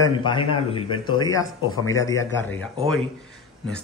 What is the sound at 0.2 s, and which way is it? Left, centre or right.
Speech, centre.